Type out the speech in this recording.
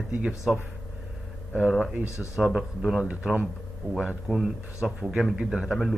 هتيجي في صف الرئيس السابق دونالد ترامب، وهتكون في صفة جامد جدا، هتعمل له.